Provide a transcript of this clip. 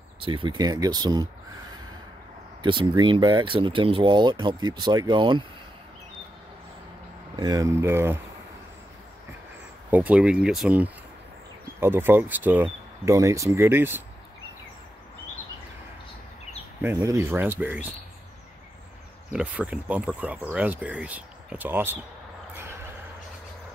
See if we can't get some greenbacks into Tim's wallet, help keep the site going. And hopefully we can get some other folks to donate some goodies. Man, look at these raspberries. Look at a freaking bumper crop of raspberries. That's awesome.